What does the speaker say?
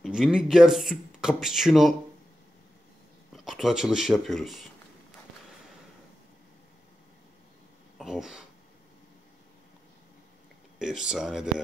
Vinegar Soup Cappuccino kutu açılışı yapıyoruz. Of. Efsane de.